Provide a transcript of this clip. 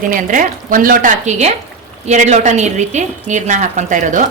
ಅಂದರೆ 1 ಲೋಟ ಅಕ್ಕಿಗೆ 2 ಲೋಟ ನೀರು ರೀತಿ ನೀರನ್ನ ಹಾಕೊತಾ ಇರೋದು.